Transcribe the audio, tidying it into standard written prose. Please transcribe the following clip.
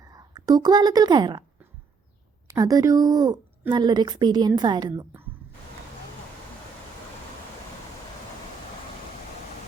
തൂക്കുപാലത്തിൽ കയറാം. അതൊരു നല്ലൊരു എക്സ്പീരിയൻസ് ആയിരുന്നു.